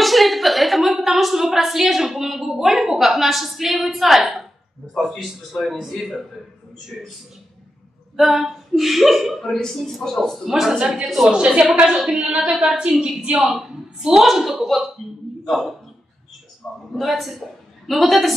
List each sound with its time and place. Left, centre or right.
0.0 s a woman's voice: centre
8.2 s speech: centre
9.4 s speech: centre
10.4 s a woman's voice: centre
10.7 s a woman's voice: right; by 15.7 s centre
16.9 s a woman's voice: centre